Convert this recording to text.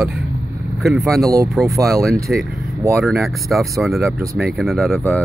Couldn't find the low profile intake water neck stuff, so I ended up just making it out of a